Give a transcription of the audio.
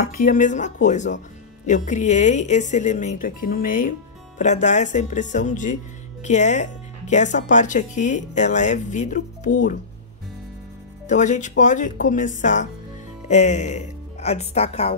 Aqui a mesma coisa, ó. Eu criei esse elemento aqui no meio para dar essa impressão de que essa parte aqui, ela é vidro puro. Então, a gente pode começar a destacar.